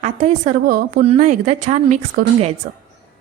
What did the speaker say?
आता हे सर्व पुन्हा एकदा छान मिक्स करून घ्यायचं.